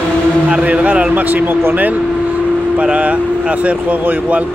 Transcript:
Arriesgar al máximo con él para hacer juego igual.